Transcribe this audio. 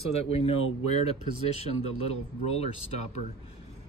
So that we know where to position the little roller stopper.